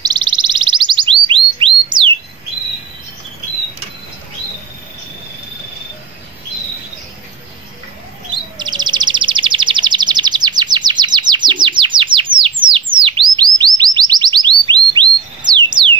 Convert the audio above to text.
(no speech)